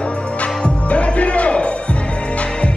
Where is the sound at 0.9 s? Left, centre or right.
Left.